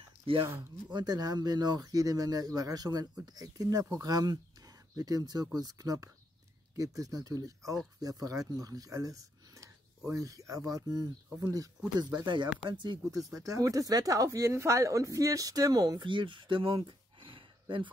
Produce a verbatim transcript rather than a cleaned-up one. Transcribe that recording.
Ja, und dann haben wir noch jede Menge Überraschungen und ein Kinderprogramm mit dem Zirkus Knopp gibt es natürlich auch. Wir verraten noch nicht alles. Und ich erwarten hoffentlich gutes Wetter. Ja, Franzi, gutes Wetter? Gutes Wetter auf jeden Fall und viel Stimmung. Viel Stimmung. Wenn